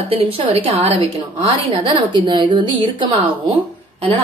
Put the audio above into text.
10 நிமிஷம் வரைக்கும் ஆற வைக்கணும். ஆறினாதான் நமக்கு இந்த இது வந்து இறுக்கமா ஆகும். அதனால.